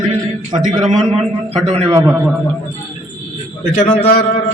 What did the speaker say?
अतिक्रमण हटवण्याबाबत. त्याच्यानंतर.